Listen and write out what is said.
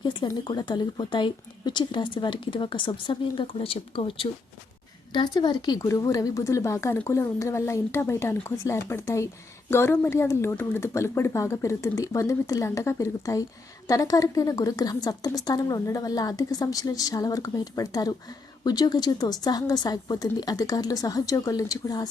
కేసులన్నీ కూడా తొలగిపోతాయి. వృశ్చిక రాశి వారికి ఇది ఒక శుభ సమయంగా కూడా చెప్పుకోవచ్చు. రాశి వారికి గురువు, రవి, బుధులు బాగా అనుకూలంగా ఉండడం వల్ల ఇంటా బయట అనుకూలతలు ఏర్పడతాయి. గౌరవ మర్యాదలు లోటు ఉండదు. పలుకుబడి బాగా పెరుగుతుంది. బంధుమిత్రులు అండగా పెరుగుతాయి. ధనకారకుడైన గురుగ్రహం సప్తమ స్థానంలో ఉండడం వల్ల ఆర్థిక సమస్యల నుంచి చాలా వరకు బయటపడతారు. ఉద్యోగ జీవితం ఉత్సాహంగా సాగిపోతుంది. అధికారులు, సహోద్యోగుల నుంచి కూడా.